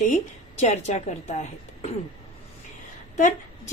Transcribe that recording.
चर्चा करत आहेत. तर.